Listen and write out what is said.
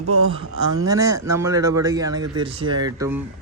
അപ്പോൾ അങ്ങനെ നമ്മൾ ഇടപെടുകയാണെങ്കിൽ തീർച്ചയായിട്ടും.